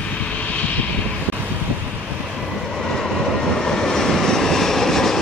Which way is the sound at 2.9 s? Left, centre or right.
Centre.